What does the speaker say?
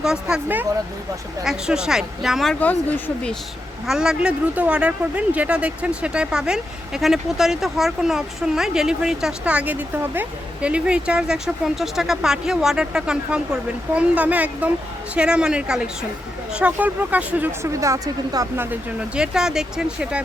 গজ থাকবে। করা দুই পাশে 160, জামার গজ 220। ভাল লাগলে দ্রুত অর্ডার করবেন, যেটা দেখছেন সেটাই পাবেন। এখানে প্রতারিত হওয়ার কোনো অপশন নাই। ডেলিভারি চার্জটা আগে দিতে হবে। ডেলিভারি চার্জ 150 টাকা পাঠিয়ে অর্ডারটা কনফার্ম করবেন। কম দামে একদম সেরা মানের কালেকশন, সকল প্রকার সুযোগ সুবিধা আছে কিন্তু আপনাদের জন্য। যেটা দেখছেন সেটাই।